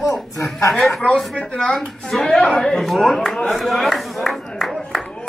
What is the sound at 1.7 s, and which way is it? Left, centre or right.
Speech, centre.